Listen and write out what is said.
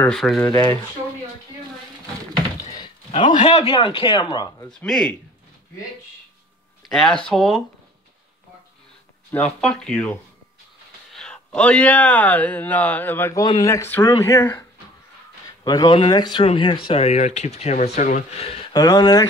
For the day. Don't show me on camera either. I don't have you on camera. It's me. Bitch. Asshole. Fuck you. No, fuck you. Oh yeah, and if I go in the next room here, sorry, I gotta keep the camera a certain way. If I go in the next